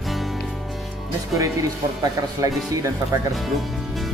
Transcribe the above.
Ini security di Sport Packers Legacy dan Packers Group.